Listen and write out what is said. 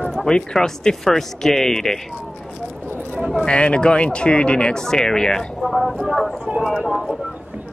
We crossed the first gate and going to the next area.